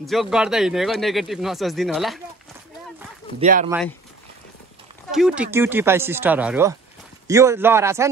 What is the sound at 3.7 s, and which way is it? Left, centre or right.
Speech, centre.